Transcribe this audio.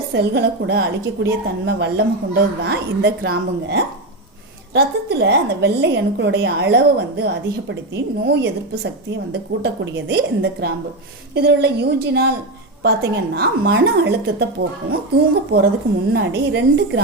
செல்களை கூட அழிக்கக்கூடிய தன்மை வல்லமை கொண்டது தான் இந்த கிராம்புங்க. ரத்தத்தில் அந்த வெள்ளை அணுக்களுடைய அளவை வந்து அதிகப்படுத்தி நோய் எதிர்ப்பு சக்தியை வந்து கூட்டக்கூடியது இந்த கிராம்பு. இதில் உள்ள யூஜினால் பார்த்திங்கன்னா மன அழுத்தத்தை போக்கும். தூங்க போகிறதுக்கு முன்னாடி 2 கிராம்பு.